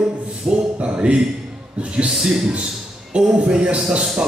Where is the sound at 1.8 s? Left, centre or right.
Right.